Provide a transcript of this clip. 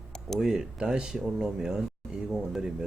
5일 다시 올라오면 20 언저리.